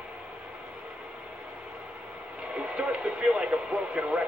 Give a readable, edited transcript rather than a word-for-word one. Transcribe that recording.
It starts to feel like a broken record.